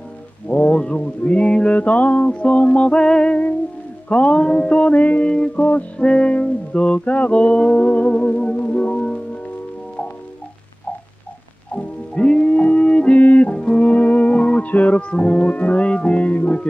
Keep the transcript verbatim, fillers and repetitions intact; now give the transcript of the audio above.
Aujourd'hui les temps sont mauvais quand on est couché de carreau. Видит кучер в смутной дымке.